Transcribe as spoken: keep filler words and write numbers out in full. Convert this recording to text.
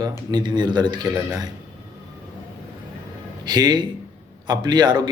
निधी निर्धारित केलेला आहे. हे आपली आरोग्य.